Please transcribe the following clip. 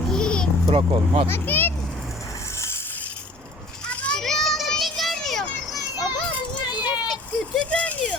Bırak oğlum hadi. Bakın. Şurası kötü görünüyor. Baba, burası kötü görünüyor.